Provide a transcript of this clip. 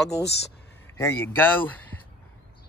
Goggles. Here you go.